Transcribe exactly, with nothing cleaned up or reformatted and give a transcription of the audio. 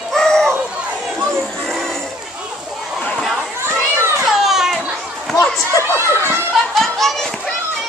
What?